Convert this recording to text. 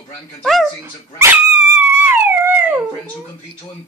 Program contains scenes of graphic friends who compete to.